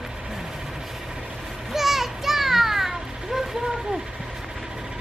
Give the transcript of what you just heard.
Good job! Good job.